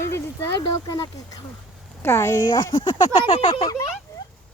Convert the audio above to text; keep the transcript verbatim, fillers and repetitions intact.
दीदीचं डोकं नका खाऊ. काय?